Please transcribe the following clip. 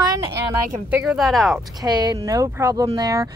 And I can figure that out, okay? No problem there.